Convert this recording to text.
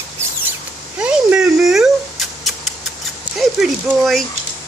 Hey, Moo Moo. Hey, pretty boy.